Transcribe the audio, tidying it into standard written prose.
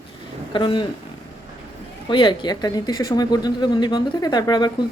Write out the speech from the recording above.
কারণ ওই আর কি, একটা নির্দিষ্ট সময় পর্যন্ত তো মন্দির বন্ধ থাকে, তারপর আবার খুলতে।